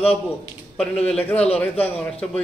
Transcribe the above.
దాదాపు 12,000 ఎకరాలు రైతాంగం నష్టపోయి.